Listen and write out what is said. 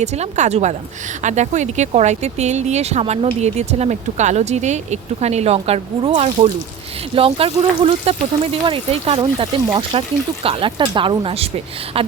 দিয়েছিলাম কাজু বাদাম। আর দেখো এদিকে কড়াইতে তেল দিয়ে সামান্য দিয়ে দিয়েছিলাম একটু কালো জিরে, একটুখানি লঙ্কার গুঁড়ো আর হলুদ। লঙ্কার গুঁড়ো হলুদটা প্রথমে দেওয়ার এটাই কারণ, তাতে মশলার কিন্তু কালারটা দারুণ আসবে। আর